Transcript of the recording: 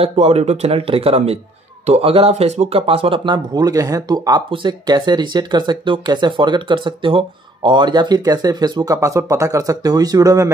Back to our YouTube channel Tricker Amit. तो अगर आप फेसबुक का पासवर्ड अपना भूल गए हैं तो आप उसे कैसे रीसेट कर सकते हो, कैसे फॉरगेट कर सकते हो और या फिर कैसे फेसबुक का पासवर्ड पता कर सकते हो, इस वीडियो में।